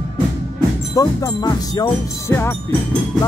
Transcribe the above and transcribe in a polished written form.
Banda Marcial CEAP, da